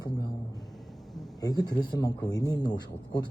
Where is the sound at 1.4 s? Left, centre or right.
Centre.